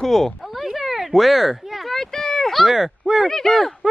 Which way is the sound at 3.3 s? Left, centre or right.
Centre.